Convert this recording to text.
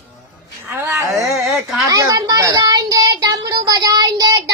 अरे ए कहाँ के? आएंगे, डमरू बजाएंगे।